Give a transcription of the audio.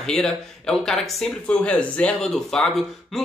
É um cara que sempre foi o reserva do Fábio.